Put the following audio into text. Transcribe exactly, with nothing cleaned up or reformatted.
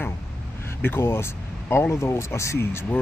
Because all of those are seeds.